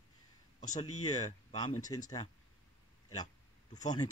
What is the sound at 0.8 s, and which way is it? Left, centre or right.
Speech, left.